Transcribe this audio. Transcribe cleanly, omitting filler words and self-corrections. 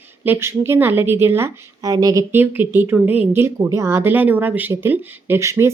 ലക്ഷ്മിക്ക് നല്ല രീതിയിലുള്ള നെഗറ്റീവ് കിട്ടിയിട്ടുണ്ട് എങ്കിൽ കൂടി ആദില നൂറ വിഷയത്തിൽ ലക്ഷ്മിയെ.